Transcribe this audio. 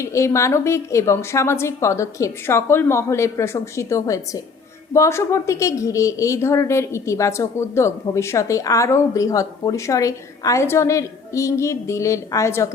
এই মানবিক এবং সামাজিক পদক্ষেপ সকল মহলে প্রশংসিত হয়েছে। বর্ষপূর্তিকে ঘিরে এই ধরনের ইতিবাচক উদ্যোগ ভবিষ্যতে আরও বৃহৎ পরিসরে আয়োজনের ইঙ্গিত দিলেন আয়োজক।